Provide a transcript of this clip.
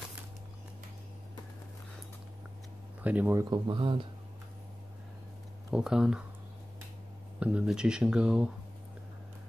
Palladium Oracle of Mahad, Volcan, and the Magician Girl.